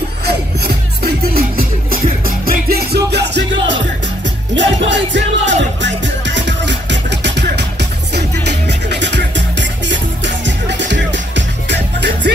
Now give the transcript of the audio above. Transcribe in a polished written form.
每天出个这个，我帮你签了。